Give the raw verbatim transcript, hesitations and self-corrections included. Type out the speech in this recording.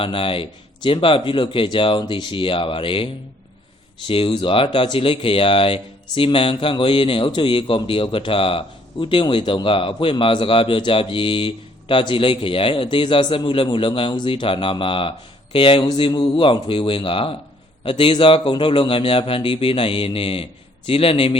၌ကျင်းပပြုလုပ်ခဲ့ကြောင်းသိရှိရပါသည်။ရှေးဦးစွာတာချီလိတ်ခရိုင်စီမံခန့်ခွဲရေးနှင့်အုပ်ချုပ်ရေးကော်မတီဥက္ကဋ္ဌဦးတင့်ဝေတုံကအဖွင့်အမှာစကားပြောကြားပြီးတာချီလိတ်ခရိုင်အသေးစားစက်မှုလက်မှုလုပ်ငန်းဦးစီးဌာနမှခရိုင်ဦးစီးမှူးဦးအောင်ထွေးဝင်းကအသေးစားကုန်ထုတ်လုပ်ငန်းများဖန်တီးပေးနိုင်ရေးနှင့်ကျေးလက်နေ။